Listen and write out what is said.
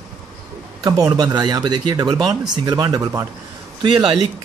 Compound बन रहा है। यहाँ पे देखिए double bond, single bond, double bond. तो ये एलाइलिक।